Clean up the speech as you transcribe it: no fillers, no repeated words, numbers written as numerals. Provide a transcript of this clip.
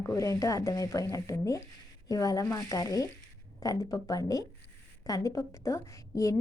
కూర ఏంటో అర్థమైపోయినట్టుంది. ఇవాళ మా కర్రీ కందిపప్పు అండి. కందిపప్పుతో ఎన్ని